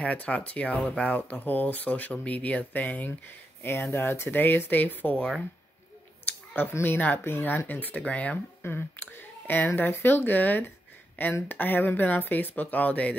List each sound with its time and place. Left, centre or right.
0.0 s speech: left
3.6 s speech: left
6.2 s a sound: left
6.7 s speech: left
8.6 s speech: left